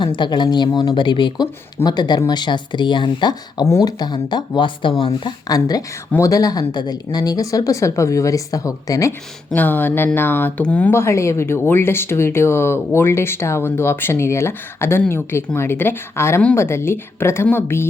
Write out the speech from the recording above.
ಹಂತಗಳ ನಿಯಮವನ್ನು ಬರಿಬೇಕು. ಮತ್ತು ಧರ್ಮಶಾಸ್ತ್ರೀಯ ಹಂತ, ಅಮೂರ್ತ ಹಂತ, ವಾಸ್ತವ ಹಂತ. ಅಂದರೆ ಮೊದಲ ಹಂತದಲ್ಲಿ ನಾನೀಗ ಸ್ವಲ್ಪ ಸ್ವಲ್ಪ ವಿವರಿಸ್ತಾ ಹೋಗ್ತೇನೆ. ನನ್ನ ತುಂಬ ಹಳೆಯ video, oldest video, oldest ಆ ಒಂದು ಆಪ್ಷನ್ ಇದೆಯಲ್ಲ, ಅದನ್ನು ನೀವು ಕ್ಲಿಕ್ ಮಾಡಿದರೆ ಆರಂಭದಲ್ಲಿ ಪ್ರಥಮ ಬಿ.